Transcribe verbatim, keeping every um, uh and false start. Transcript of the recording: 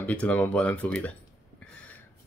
Han visto una bombona en su vida.